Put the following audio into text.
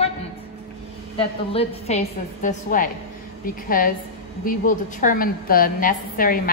Important that the lid faces this way because we will determine the necessary